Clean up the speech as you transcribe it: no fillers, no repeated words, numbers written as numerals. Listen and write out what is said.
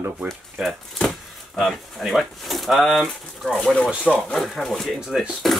Up with. Yeah. Anyway, God, where do I start? How do I get into this?